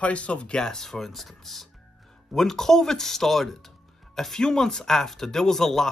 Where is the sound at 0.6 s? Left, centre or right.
Centre.